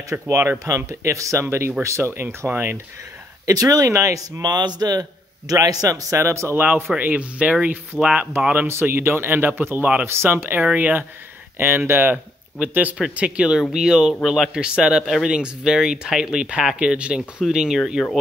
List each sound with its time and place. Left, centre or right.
0.3 s speech: right
0.7 s speech: right
1.4 s speech: right
2.2 s speech: right
3.4 s a man's voice: right
6.2 s speech: right
6.5 s speech: right
8.8 s speech: right
10.0 s speech: right
10.6 s speech: right
11.5 s speech: right
12.5 s speech: right; by 18.0 s centre